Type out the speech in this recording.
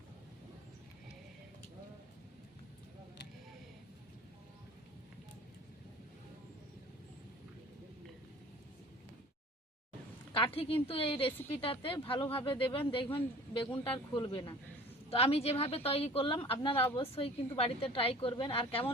কাঠি কিন্তু এই রেসিপিটাতে ভালোভাবে দেবেন, দেখবেন বেগুনটা আর খুলবে না। তো আমি যেভাবে তৈরি করলাম আপনারা অবশ্যই কিন্তু বাড়িতে ট্রাই করবেন। আর কেমন